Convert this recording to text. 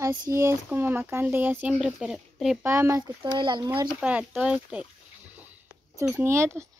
Así es como Macande ya siempre prepara más que todo el almuerzo para todos sus nietos.